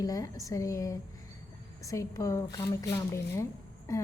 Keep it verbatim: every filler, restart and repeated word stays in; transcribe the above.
சரி சரி இப்போ காமிக்கலாம் அப்படின்னு.